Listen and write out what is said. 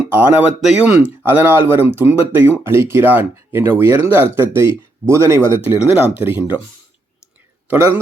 ஆணவத்தையும் அதனால் வரும் துன்பத்தையும் அளிக்கிறான் என்ற உயர்ந்த அர்த்தத்தை பூதனை வதத்திலிருந்து நாம் தெரிகின்றோம். தொடர்ந்து.